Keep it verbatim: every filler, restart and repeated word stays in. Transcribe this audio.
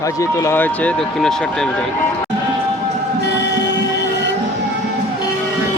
সাজিয়ে তোলা হয়েছে দক্ষিণেশ্বর টেম্পল।